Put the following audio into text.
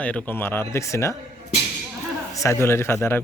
এরকম আর দেখছি না। সাইদুল রিফাত।